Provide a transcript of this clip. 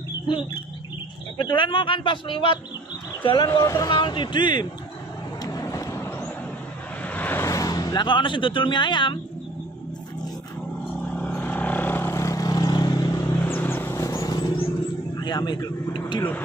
Kebetulan mau kan pas liwat Jalan Wolter Monginsidi. Lah kok ono sing dodol mie ayam? Ayame gede lho.